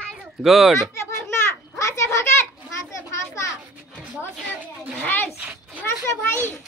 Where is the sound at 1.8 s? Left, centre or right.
Left.